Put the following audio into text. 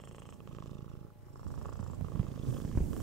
(no speech)